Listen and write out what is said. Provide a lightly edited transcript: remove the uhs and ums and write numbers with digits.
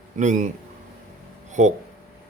16